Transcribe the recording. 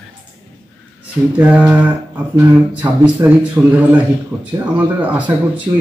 সেইটা আপনার 26 তারিখ সন্ধ্যাবেলা হিট করছে। আমাদের আশা করছি ওই।